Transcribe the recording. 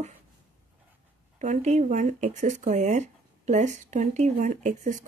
21x square plus 21x.